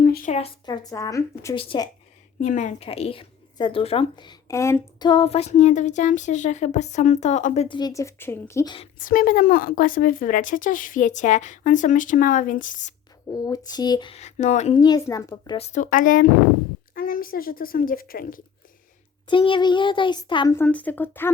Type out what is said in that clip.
Jeszcze raz sprawdzałam. Oczywiście nie męczę ich za dużo. To właśnie dowiedziałam się, że chyba są to obydwie dziewczynki. W sumie będę mogła sobie wybrać, chociaż wiecie, one są jeszcze małe, więc z płci no nie znam po prostu, ale myślę, że to są dziewczynki. Ty nie wyjadaj stamtąd, tylko tam.